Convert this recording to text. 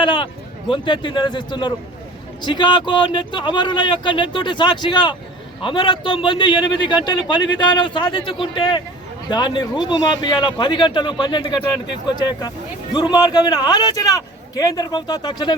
గొంతెత్తి నిరసిస్తున్నారు. చికాగో అమరుల యొక్క నెత్తుటి సాక్షిగా అమరత్వం పొంది 8 గంటలు పని విధానం సాధించుకుంటే దాన్ని రూపుమాపియాల 10 గంటలు 12 గంటలను తీసుకొచ్చే యొక్క దుర్మార్గమైన ఆలోచన కేంద్ర ప్రభుత్వం తక్షణమే.